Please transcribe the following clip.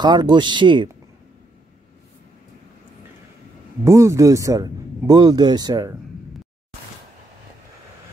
Cargo ship. Bulldozer, bulldozer.